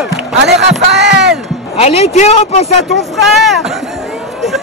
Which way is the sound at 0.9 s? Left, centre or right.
Right.